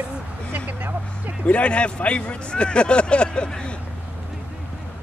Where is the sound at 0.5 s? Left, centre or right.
Right.